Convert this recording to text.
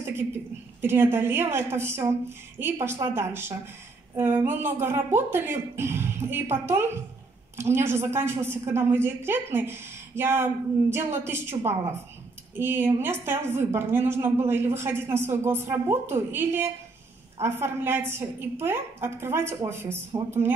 Все-таки преодолела это все и пошла дальше. Мы много работали, и потом у меня уже заканчивался, когда мой декретный, я делала 1000 баллов. И у меня стоял выбор. Мне нужно было или выходить на свою госработу, или оформлять ИП, открывать офис. Вот у меня.